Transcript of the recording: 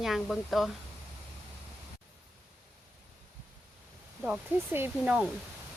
ย่างเบิ่งต่อ ดอกที่สี่พี่น้อง